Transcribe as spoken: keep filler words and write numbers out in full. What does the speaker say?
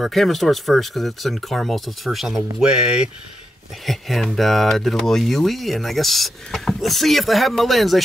Our camera store's first because it's in Carmel, so it's first on the way. And uh, did a little U E, and I guess let's see if they have my lens. They